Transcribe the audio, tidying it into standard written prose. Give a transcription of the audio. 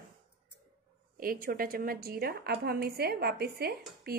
1 छोटा चम्मच जीरा। अब हम इसे वापस से पीस।